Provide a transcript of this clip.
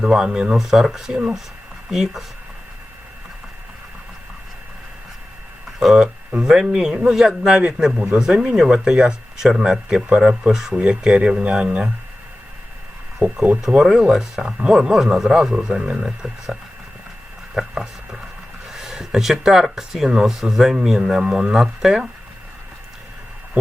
2 мінус арксинус х. Ну, я навіть не буду замінювати, я з чернетки перепишу, яке рівняння поки утворилося. Можна зразу замінити це. Така справа. Значить, арксинус замінимо на t.